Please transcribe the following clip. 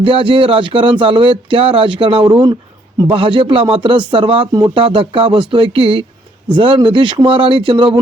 सध्या जे राजकारण चालू आहे त्या राजकारणावरून भाजपला मात्र सर्वात मोठा धक्का बसतोय की जर नितीश कुमार आणि चंद्रबाबू.